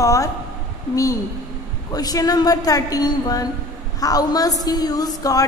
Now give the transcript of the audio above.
For me. Question number 13 1. How much you use God?